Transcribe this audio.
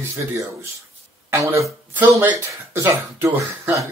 Videos. I'm going to film it as I do.